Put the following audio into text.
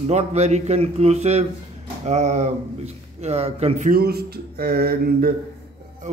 Not very conclusive, confused, and.